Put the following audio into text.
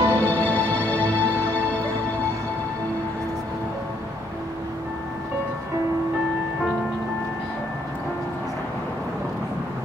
(no speech)